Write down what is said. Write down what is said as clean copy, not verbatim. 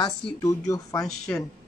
Kasih 7 function.